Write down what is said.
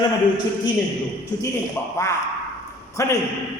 เรามาดูชุดที่หนึ่งลูกชุดที่หนึ่งบอกว่า ข้อหนึ่ง